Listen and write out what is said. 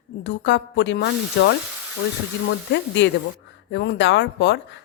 2 cup পরিমাণ জল ওই সুজির মধ্যে দিয়ে দেব এবং দেওয়ার পর।